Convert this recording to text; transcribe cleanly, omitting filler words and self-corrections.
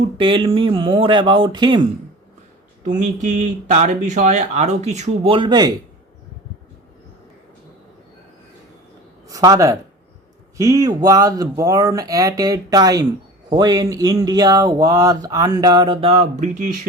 Tell me more about him? তুমি কি তার বিষয়ে আরও কিছু বলবে? Father: He was born at a time when India was under the British.